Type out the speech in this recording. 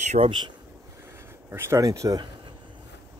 Shrubs are starting to